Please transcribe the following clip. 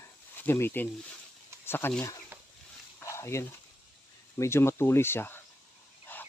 Gamitin sa kanya. Ayan. Medyo matulis siya.